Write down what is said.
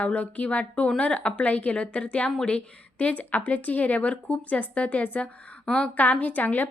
लावलं किंवा toner apply केलं तर त्यामुळे तेच आपल्या चेहऱ्यावर खूप जास्त त्याचं काम हे चांगल्या.